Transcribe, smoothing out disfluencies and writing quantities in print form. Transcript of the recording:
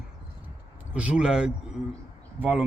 Żule walą.